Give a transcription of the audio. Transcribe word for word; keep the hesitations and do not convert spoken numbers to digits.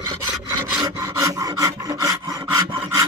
(no speech)